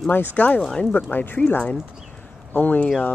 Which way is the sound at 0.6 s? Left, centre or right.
Centre.